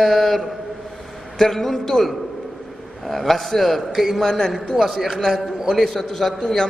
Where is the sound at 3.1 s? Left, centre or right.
Centre.